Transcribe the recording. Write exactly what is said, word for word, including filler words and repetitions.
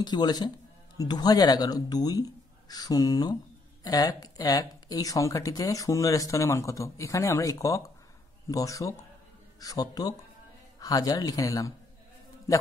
কি বলেছে? দু হাজার এগারো, দুই শূন্য এক এক এই সংখ্যাটিতে শূন্যের স্থানে মান কত? এখানে আমরা একক, দশক, শতক, হাজার লিখে নিলাম। দেখো।